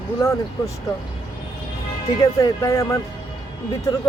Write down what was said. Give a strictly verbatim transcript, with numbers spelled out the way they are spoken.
ভুলা অনেক কষ্ট, ঠিক আছে? তাই আমার ভিতরে।